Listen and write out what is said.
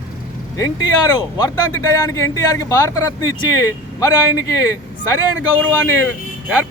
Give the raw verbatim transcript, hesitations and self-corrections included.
ఎన్టీఆర్ వర్ధంతి టయానికి ఎన్టీఆర్కి భారతరత్న ఇచ్చి మరి ఆయనకి సరైన గౌరవాన్ని.